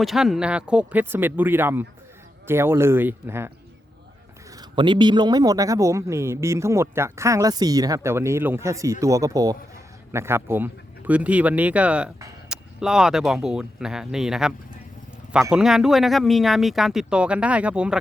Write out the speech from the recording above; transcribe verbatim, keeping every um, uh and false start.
ชั่นนะฮะโคกเพชรเสม็ดบุรีรัมย์ แก้วเลยนะฮะ วันนี้บีมลงไม่หมดนะครับผมนี่บีมทั้งหมดจะข้างละสี่นะครับ แต่วันนี้ลงแค่ สี่ ตัวก็พอ นะครับผมพื้นที่วันนี้ก็ ล่อแต่บองปูนนะฮะนี่นะครับ ฝากผลงานด้วยนะครับ มีงานมีการติดต่อกันได้ครับผม.